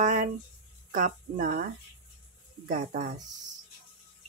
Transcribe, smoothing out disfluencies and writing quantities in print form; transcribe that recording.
1 cup na gatas.